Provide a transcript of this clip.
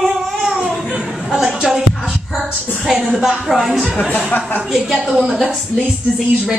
And like Johnny Cash Hurt is playing in the background. You get the one that looks least disease-ridden.